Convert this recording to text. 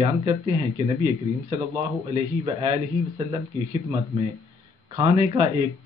बयान करते हैं कि नबी करीम सल्लल्लाहु अलैहि वसल्लम की खिदमत में खाने का एक।